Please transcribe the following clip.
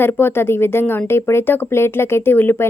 సరిపోతుంది ఈ విధంగా ఉంటే. ఇప్పుడైతే ఒక ప్లేట్లోకి అయితే ఉల్లిపాయలు.